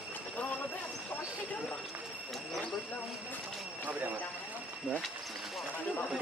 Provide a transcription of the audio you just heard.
មកពីណា? ណា។